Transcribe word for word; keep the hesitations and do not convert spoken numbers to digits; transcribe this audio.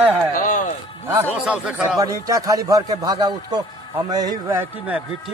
है। दो साल से खराब। बनीटा खाली भर के भागा उसको हम यही वैरायटी में भिट्टी।